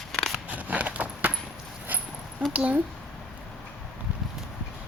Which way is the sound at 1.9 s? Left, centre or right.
Right.